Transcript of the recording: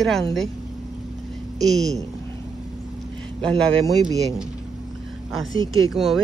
Grandes y las lavé muy bien. Así que como ven,